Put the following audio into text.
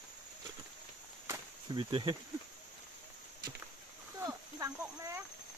Sibite. Tu, i bangkok me.